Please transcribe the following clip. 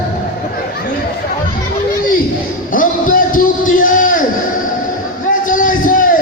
हम पे थूकती है, ले चलो इसे।